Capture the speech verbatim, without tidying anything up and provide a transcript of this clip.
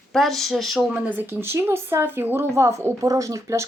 Перше, що у мене закінчилося, фігурував у порожніх пляшках.